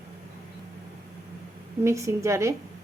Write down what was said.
Mixing জারে।